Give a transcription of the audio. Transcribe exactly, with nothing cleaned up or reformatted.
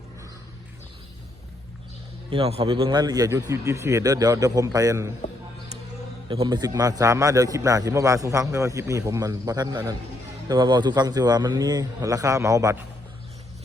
พี่น้องขอไปเบิ่งรายละเอียดอยู่ที่ที่เพจเด้อเดี๋ยวเดี๋ยวผมไปอัน เดี๋ยวผมไปศึกมาสามารถเดี๋ยวคลิปหน้าสิมาว่าสู่ฟังแต่ว่าคลิปนี้ผมมันบ่ทันอันนั้นแต่ว่าบอกสู่ฟังสิว่ามันมีราคาเหมาบัตร